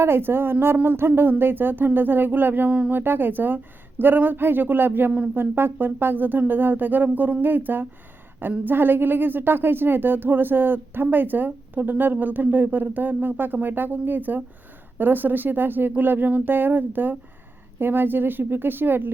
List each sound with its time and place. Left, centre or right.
0.0 s a woman's voice: right
2.6 s speech: right
2.9 s a woman's voice: right